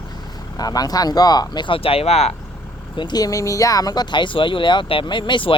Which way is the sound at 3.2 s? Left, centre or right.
Left.